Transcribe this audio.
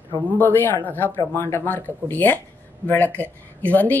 ரொம்பவே அழகாக பிரம்மாண்டமாக இருக்கக்கூடிய விளக்கு. இது வந்து.